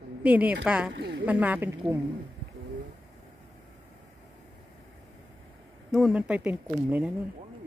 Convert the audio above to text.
นี่นี่ปลา มันมาเป็นกลุ่ม นู่นมันไปเป็นกลุ่มเลยนะนู่น